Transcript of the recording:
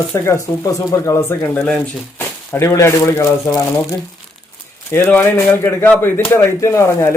കളേഴ്സൊക്കെ super super colours ഒക്കെ ഉണ്ട് അല്ലേ എംഷി? അടിപൊളി അടിപൊളി കളേഴ്സുകളാണ്. നോക്ക്, ഏത് വേണമെങ്കിൽ നിങ്ങൾക്ക് എടുക്കാം. അപ്പൊ ഇതിന്റെ റേറ്റ് എന്ന് പറഞ്ഞാൽ